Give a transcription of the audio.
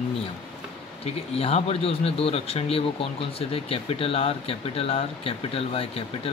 ठीक है, यहाँ पर जो उसने दो रक्षण लिए वो कौन कौन से थे? Capital R capital R capital Y capital।